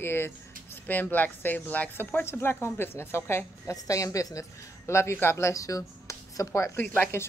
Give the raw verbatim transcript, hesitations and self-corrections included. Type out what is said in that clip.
Is spend black, save black. Support your black-owned business, okay? Let's stay in business. Love you. God bless you. Support. Please like and share.